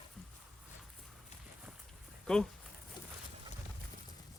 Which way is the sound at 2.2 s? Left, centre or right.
Centre.